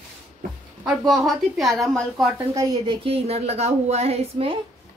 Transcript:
और बहुत ही प्यारा मल कॉटन का ये देखिए इनर लगा हुआ है इसमें।